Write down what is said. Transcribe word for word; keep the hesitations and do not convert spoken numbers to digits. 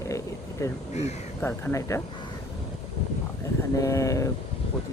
এটার কারখানা এটা। এখানে।